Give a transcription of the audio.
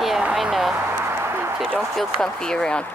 Yeah, I know. You two don't feel comfy around.